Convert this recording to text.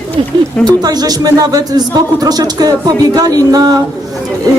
Tutaj żeśmy nawet z boku troszeczkę pobiegali na.